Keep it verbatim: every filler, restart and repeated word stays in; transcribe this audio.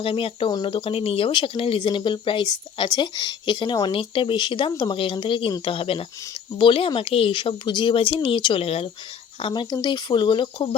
আমি একটা অন্য দোকানে নিয়ে যাবো, সেখানে রিজনেবল প্রাইস আছে, এখানে অনেকটা বেশি দাম, তোমাকে এখান থেকে কিনতে হবে না বলে আমাকে এইসব বুঝিয়ে বাজিয়ে নিয়ে চলে গেল। আমার কিন্তু এই ফুলগুলো খুব।